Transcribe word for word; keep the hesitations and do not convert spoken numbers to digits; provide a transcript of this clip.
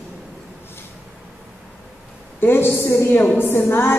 Este seria o cenário.